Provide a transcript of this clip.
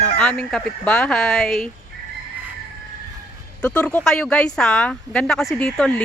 Ng aming kapitbahay. Tutur ko kayo guys ha. Ganda kasi dito.